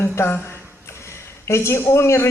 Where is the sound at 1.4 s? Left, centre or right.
Left.